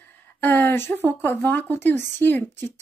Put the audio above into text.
Je vais vous raconter aussi une petite